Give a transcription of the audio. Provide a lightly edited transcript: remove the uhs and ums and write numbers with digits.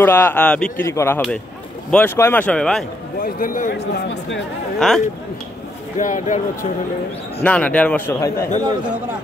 জোড়া বিক্রি করা হবে। বয়স কয় মাস হবে ভাই? হ্যাঁ, না না 1.5 বছর হয় তাই।